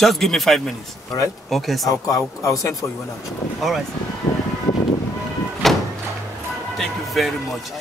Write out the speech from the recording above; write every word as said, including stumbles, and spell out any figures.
Just give me five minutes, all right? Okay, sir. I'll, I'll, I'll send for you when I'm through. All right, sir. Thank you very much.